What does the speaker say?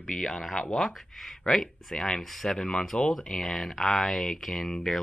Be on a hot walk, right? Say I am 7 months old and I can barely